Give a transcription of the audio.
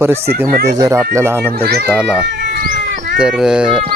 परिस्थितीमध्ये जर आपल्याला आनंद घेता आला तर.